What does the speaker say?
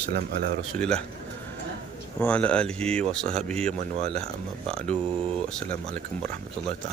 Salam ala Rasulillah wa ala alihi wa sahbihi wa man walah, amma ba'du. Assalamualaikum warahmatullahi.